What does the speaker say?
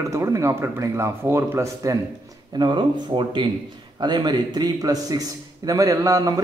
எடுத்து கூட நீங்கள் ஆப்ரேட் பண்ணிக்கலாம். 4 + 10 என்ன வரும்? 14. அதே மாதிரி 3 + 6, இந்த மாதிரி எல்லா நம்பரையும்.